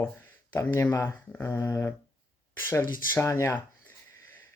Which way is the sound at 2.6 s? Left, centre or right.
Left.